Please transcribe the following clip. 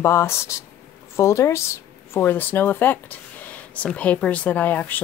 Embossed folders for the snow effect, some papers that I actually